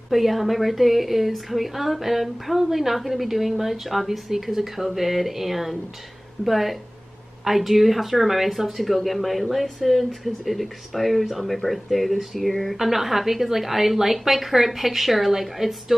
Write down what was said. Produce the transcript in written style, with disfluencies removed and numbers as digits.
But yeah, my birthday is coming up and I'm probably not going to be doing much, obviously, because of COVID, but I do have to remind myself to go get my license because it expires on my birthday this year. I'm not happy because like I like my current picture, like it's still